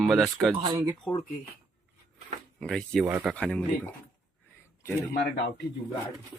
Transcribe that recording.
दस का खाएंगे फोड़ के। गाइस, ये वाड़का खाने में देखो। ये हमारा गावठी जुगाड़।